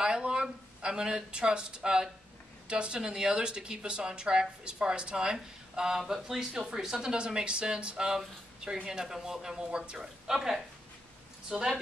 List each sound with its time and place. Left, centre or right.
0.0 s speech: right
10.2 s speech: centre
11.5 s speech: right